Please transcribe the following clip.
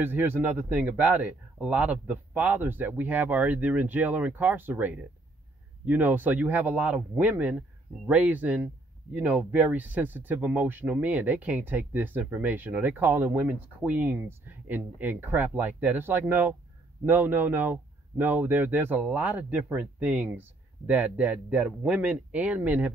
Here's another thing about it. A lot of the fathers that we have are either in jail or incarcerated. So you have a lot of women raising, very sensitive, emotional men. They can't take this information, or they calling women queens and crap like that. It's like, no, no, no, no, no. There's a lot of different things that women and men have.